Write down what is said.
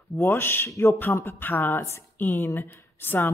Wash your pump parts in some